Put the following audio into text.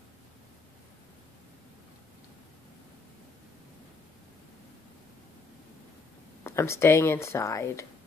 I'm staying inside.